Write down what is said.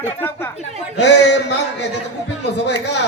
ए, माग काय त्याचं कुपीत म्हसोबा आहे का?